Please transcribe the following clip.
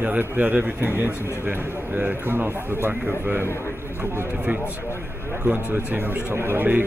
Yeah, they had everything against them today. Coming off the back of a couple of defeats, going to the team who's top of the league.